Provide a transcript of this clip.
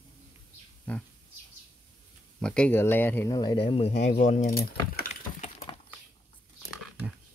Mà cái rờ le thì nó lại để 12V nha anh em.